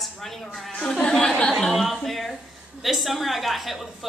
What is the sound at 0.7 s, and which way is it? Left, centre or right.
Speech, centre.